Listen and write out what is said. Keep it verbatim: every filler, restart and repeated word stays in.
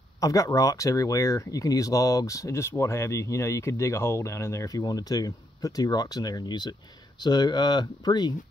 I've got rocks everywhere. You can use logs and just what have you. You know, you could dig a hole down in there if you wanted to. Put two rocks in there and use it. So uh, pretty.